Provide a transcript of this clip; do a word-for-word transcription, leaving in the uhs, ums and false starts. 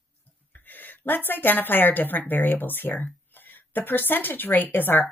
Let's identify our different variables here. The percentage rate is our